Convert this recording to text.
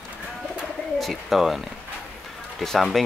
Cito ini. Di samping.